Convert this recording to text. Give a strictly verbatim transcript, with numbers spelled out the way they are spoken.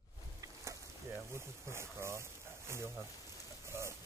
Yeah, we'll just push across, and you'll have uh,